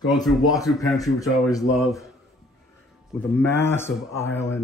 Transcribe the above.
Going through walk-through pantry, which I always love, with a massive island.